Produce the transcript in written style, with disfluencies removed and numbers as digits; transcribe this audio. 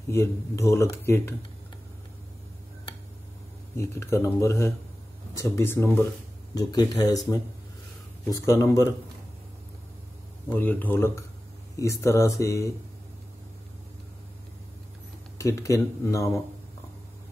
ये ढोलक किट, ये किट का नंबर है 26 नंबर जो किट है इसमें उसका नंबर। और ये ढोलक इस तरह से किट के नाम।